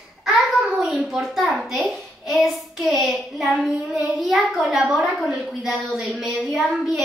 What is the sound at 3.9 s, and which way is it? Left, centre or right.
A child's voice, centre.